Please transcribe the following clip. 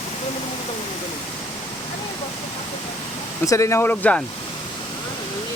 Unsa din nahulog dyan?